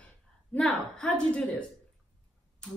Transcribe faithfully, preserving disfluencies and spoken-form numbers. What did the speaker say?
Now, how do you do this?